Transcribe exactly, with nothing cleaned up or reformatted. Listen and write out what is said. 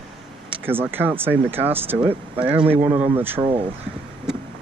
Because I can't seem to cast to it. They only want it on the trawl.